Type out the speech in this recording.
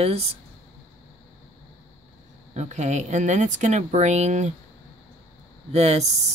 Okay, and then it's going to bring this